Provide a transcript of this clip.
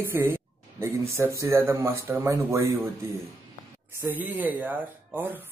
है, लेकिन सबसे ज्यादा मास्टरमाइंड वही होती है। सही है यार। और।